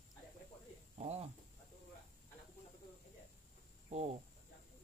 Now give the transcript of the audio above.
Adik aku airport tadi. Oh. Lepas tu anak aku pun apa tu ejek. Oh.